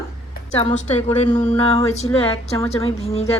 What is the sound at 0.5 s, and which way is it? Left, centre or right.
Speech, left.